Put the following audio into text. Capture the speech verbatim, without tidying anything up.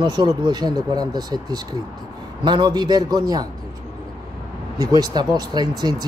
Solo duecentoquarantasette iscritti, ma non vi vergognate di questa vostra insensibilità?